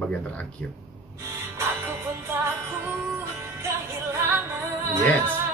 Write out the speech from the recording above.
Bagian terakhir. Aku pun takut kehilangan. Yes.